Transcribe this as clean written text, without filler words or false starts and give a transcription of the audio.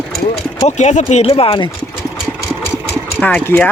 หกเกียร์สปีดหรือเปล่านี่ ห้าเกียร์